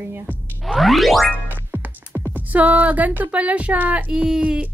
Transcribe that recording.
Niya. So, ganito pala siya.